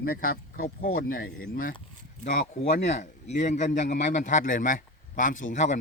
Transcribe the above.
ไหมครับข้าวโพดเนี่ยเห็นไหมดอกหัวเนี่ยเรียงกันยังกับไม้บรรทัดเลยเห็นไหมความสูงเท่ากัน